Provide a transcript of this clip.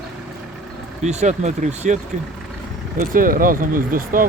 50 метрів сітки. Оце разом із доставкою.